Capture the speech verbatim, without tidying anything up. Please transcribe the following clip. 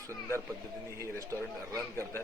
सुंदर पद्धतीने ही restaurant run करतात.